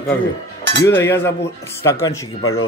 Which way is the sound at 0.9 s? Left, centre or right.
Centre.